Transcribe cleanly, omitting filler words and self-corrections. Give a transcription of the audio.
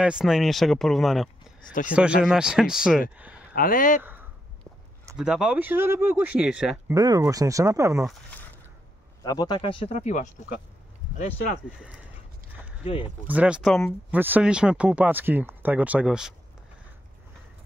Bez najmniejszego porównania. 117,3. Ale wydawało mi się, że one były głośniejsze. Były głośniejsze, na pewno. Albo taka się trafiła sztuka. Ale jeszcze raz myślę. Gdzie je? Zresztą wystrzeliliśmy pół paczki tego czegoś.